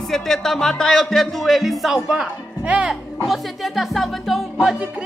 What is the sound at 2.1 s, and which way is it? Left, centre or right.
Speech, centre.